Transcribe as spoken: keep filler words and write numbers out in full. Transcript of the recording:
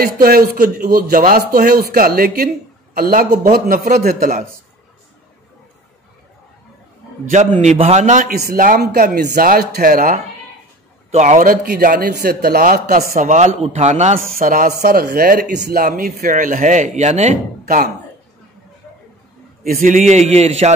तो है उसको, वो जवाज़ तो है उसका, लेकिन अल्लाह को बहुत नफरत है तलाक से। जब निभाना इस्लाम का मिजाज ठहरा तो औरत की जानिब से तलाक का सवाल उठाना सरासर गैर इस्लामी फ़िअल है, यानी काम है। इसीलिए ये इरशाद।